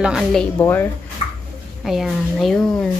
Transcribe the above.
Lang ang labor. Ayan, ayun.